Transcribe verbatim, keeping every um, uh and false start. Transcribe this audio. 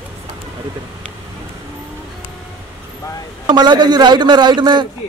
मलाइका जी right में, right में।